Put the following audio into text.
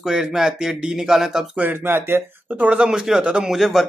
Squares में आती है, डी निकालना है तब स्क्वायर्स में आती है, तो थोड़ा सा मुश्किल होता है। तो मुझे।